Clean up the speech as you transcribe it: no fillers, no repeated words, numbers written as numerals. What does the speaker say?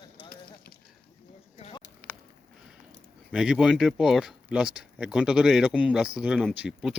Maggi পয়েন্টের পর last 1 ঘন্টা ধরে এরকম রাস্তা ধরে নামছি।